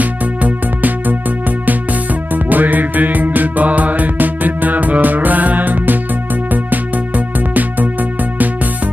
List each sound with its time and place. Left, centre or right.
0.0 s music: right
2.3 s music: right